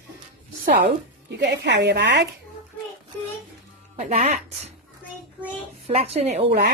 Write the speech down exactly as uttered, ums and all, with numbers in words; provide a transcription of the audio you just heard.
So you get a carrier bag like that, flatten it all out.